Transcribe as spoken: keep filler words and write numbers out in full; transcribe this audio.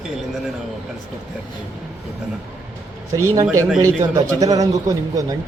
ಇಲ್ಲಿಂದನೇ ನಾವು ಕಳಿಸ್ಕೊಡ್ತಾ ಇರ್ತೀವಿ ಊಟನ. ಸರ್, ಈ ನಂಟು ಹೆಂಗ್ ಬೆಳೀತು ಅಂತ, ಚಿತ್ರರಂಗಕ್ಕೂ ನಿಮಗೂ ನಂಟು.